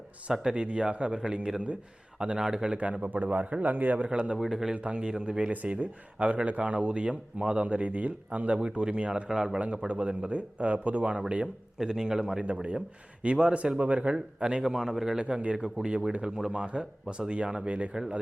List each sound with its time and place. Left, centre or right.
0.4 s a man's voice: right
2.7 s speech: right
3.6 s a man's voice: right
4.1 s a man's voice: right
4.4 s a man's voice: centre
4.7 s speech: right
4.9 s a man's voice: right
5.5 s speech: right
8.6 s a man's voice: right
9.6 s speech: right
11.8 s a man's voice: centre
14.6 s a man's voice: centre; by 17.9 s right